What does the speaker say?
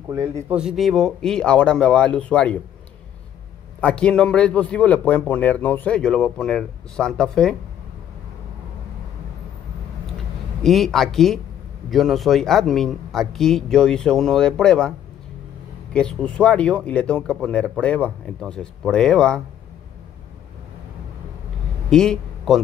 El dispositivo y ahora me va al usuario. Aquí en nombre del dispositivo le pueden poner, no sé, yo le voy a poner Santa Fe. Y aquí yo no soy admin, aquí yo hice uno de prueba, que es usuario, y le tengo que poner prueba. Entonces, prueba. Y